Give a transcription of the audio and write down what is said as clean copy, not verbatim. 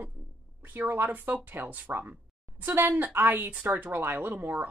Hear a lot of folk tales from. So then I started to rely a little more